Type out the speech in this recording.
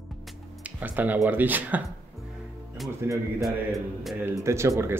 Hasta en la buhardilla hemos tenido que quitar el techo porque